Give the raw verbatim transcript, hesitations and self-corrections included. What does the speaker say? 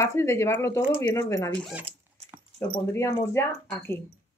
Fácil de llevarlo todo bien ordenadito. Lo pondríamos ya aquí.